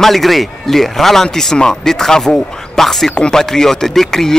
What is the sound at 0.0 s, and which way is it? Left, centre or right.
Speech, centre.